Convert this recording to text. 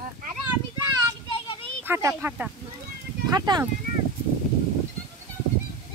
আরে আমি তো এক জায়গাতেই ফাটা ফাটা ফাটা।